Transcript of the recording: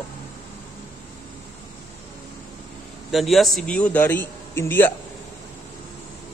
Dan dia CBU dari India.